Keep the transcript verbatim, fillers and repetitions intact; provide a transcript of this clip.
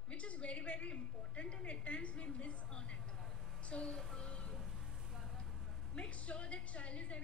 Which is very, very important, and at times we miss on it. So uh, make sure that child is having.